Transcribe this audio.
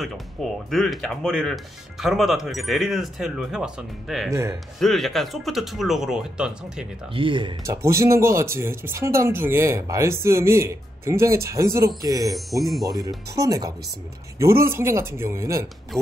적이 없고 늘 이렇게 앞머리를 가르마도 않고 이렇게 내리는 스타일로 해왔었는데 네. 늘 약간 soft two block으로 했던 상태입니다. 예. 자, 보시는 것 같이 지금 상담 중에 말씀이 굉장히 자연스럽게 본인 머리를 풀어내가고 있습니다. 요런 성향 같은 경우에는.